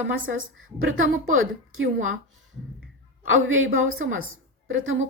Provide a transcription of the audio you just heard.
समासास प्रथम पद किंवा अव्ययीभाव समास. प्रथम.